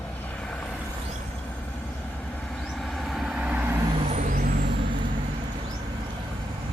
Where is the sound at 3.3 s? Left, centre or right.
Centre.